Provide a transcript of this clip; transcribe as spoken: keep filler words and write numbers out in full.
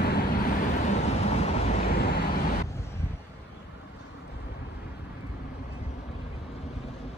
(no speech)